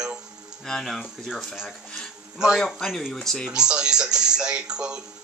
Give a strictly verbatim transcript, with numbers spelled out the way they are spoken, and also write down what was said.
I know, because you're a fag. Mario, I knew you would save me. I'm still use that faggot quote.